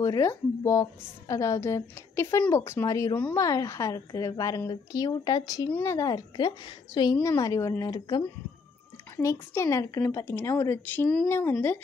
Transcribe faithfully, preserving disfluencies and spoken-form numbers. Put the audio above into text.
ஒரு பாக்ஸ், அதாவது tiffin box மாதிரி ரொம்ப அழகாக இருக்குது பாருங்கள், க்யூட்டாக சின்னதாக இருக்குது. ஸோ இந்த மாதிரி ஒன்று இருக்குது. நெக்ஸ்ட் என்ன இருக்குதுன்னு பார்த்தீங்கன்னா ஒரு சின்ன வந்து.